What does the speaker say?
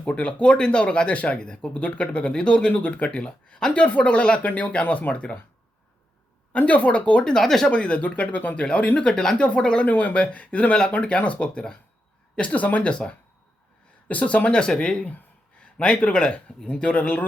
ಕೊಟ್ಟಿಲ್ಲ. ಕೋರ್ಟಿಂದ ಅವ್ರಿಗೆ ಆದೇಶ ಆಗಿದೆ ದುಡ್ಡು ಕಟ್ಟಬೇಕಂತ, ಇದುವರೆಗೂ ಇನ್ನೂ ದುಡ್ಡು ಕಟ್ಟಿಲ್ಲ. ಅಂಥವ್ರ ಫೋಟೋಗಳೆಲ್ಲ ಹಾಕೊಂಡು ನೀವು ಕ್ಯಾನ್ವಾಸ್ ಮಾಡ್ತೀರಾ? ಅಂಥವ್ರ ಫೋಟೋ ಕೋರ್ಟಿಂದ ಆದೇಶ ಬಂದಿದೆ ದುಡ್ಡು ಕಟ್ಟಬೇಕು ಅಂತೇಳಿ, ಅವ್ರು ಇನ್ನೂ ಕಟ್ಟಿಲ್ಲ. ಅಂಥವ್ರ ಫೋಟೋಗಳನ್ನು ನೀವು ಇದ್ರ ಮೇಲೆ ಹಾಕೊಂಡು ಕ್ಯಾನ್ವಾಸ್ಗೆ ಹೋಗ್ತೀರಾ? ಎಷ್ಟು ಸಮಂಜಸ, ಎಷ್ಟು ಸಮಂಜಸ ರೀ ನಾಯಕರುಗಳೇ? ಇಂಥವ್ರೆಲ್ಲರೂ.